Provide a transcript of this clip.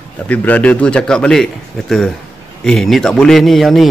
Tapi brother tu cakap balik, kata, "Eh, ni tak boleh ni, yang ni.